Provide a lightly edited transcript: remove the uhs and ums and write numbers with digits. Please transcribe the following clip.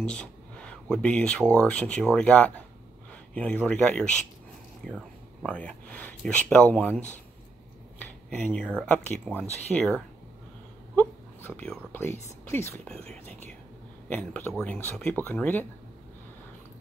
Would be used for, since you've already got, you know, you've already got your spell ones and your upkeep ones here. Whoop, flip you over, please. Please flip over, thank you. And put the wording so people can read it.